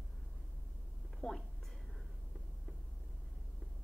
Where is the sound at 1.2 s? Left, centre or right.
Centre.